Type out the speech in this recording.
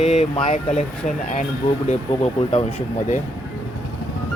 My collection and book depot Gokul टाउनशिपमध्ये.